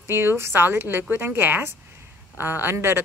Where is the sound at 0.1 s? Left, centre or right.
Right.